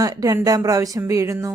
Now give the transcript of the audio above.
രണ്ടാം പ്രാവശ്യം വീഴുന്നു.